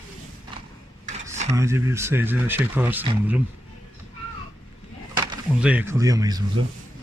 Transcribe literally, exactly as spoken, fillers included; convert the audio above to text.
Sadece bir S C H yakalarsa alırım. Onu da yakalayamayız burada.